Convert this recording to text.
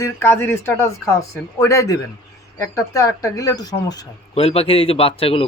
কাজের স্ট্যাটাস খাওয়াচ্ছেন ওইটাই দেবেন, একটাতে আর একটা গেলে একটু সমস্যা হয়। কোয়েল পাখির এই যে বাচ্চাগুলো।